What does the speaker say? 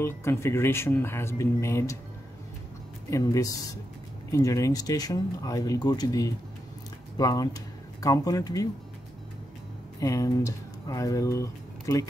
Configuration has been made in this engineering station. I will go to the plant component view and I will click.